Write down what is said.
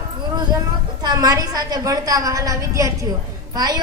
ગુરુજનો તથા મારી સાથે ભણતા વહાલા વિદ્યાર્થીઓ, ભાઈઓ.